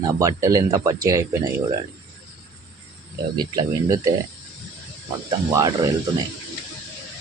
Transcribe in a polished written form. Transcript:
నా బట్టలు ఎంత పచ్చిగా అయిపోయినాయి చూడండి. ఇట్లా పిండితే మొత్తం వాటర్ వెళ్తున్నాయి.